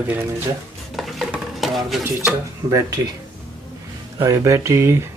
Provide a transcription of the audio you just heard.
हेर्न मिल्छ। र अर्को चिज छ ब्याट्री, र यो ब्याट्री।